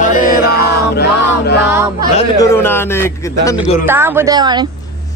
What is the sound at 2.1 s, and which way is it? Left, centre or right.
Speech, centre.